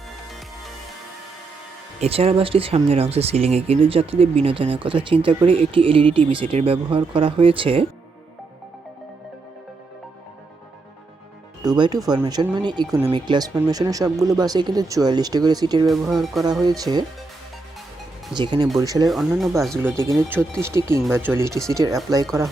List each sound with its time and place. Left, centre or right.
2.0 s speech: right
11.6 s speech: centre
15.9 s speech: centre
16.6 s speech: centre
18.3 s speech: centre
19.0 s speech: centre